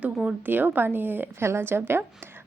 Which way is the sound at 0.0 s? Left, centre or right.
Centre.